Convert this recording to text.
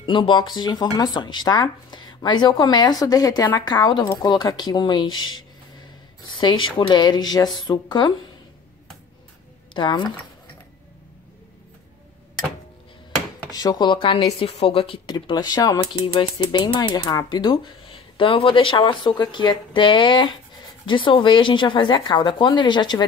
No box de informações, tá? Mas eu começo derretendo a calda, vou colocar aqui umas 6 colheres de açúcar, tá? Deixa eu colocar nesse fogo aqui tripla chama, que vai ser bem mais rápido. Então, eu vou deixar o açúcar aqui até dissolver e a gente vai fazer a calda. Quando ele já tiver